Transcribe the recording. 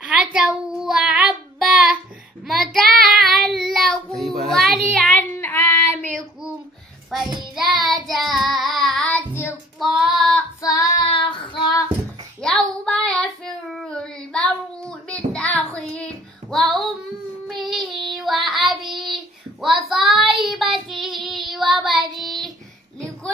وأبا متاعا لكم ولأنعامكم. فإذا جاءت الصاخة يوم يفر المرء من أخيه وأمه وأبيه وصاحبته وبنيه. لكل.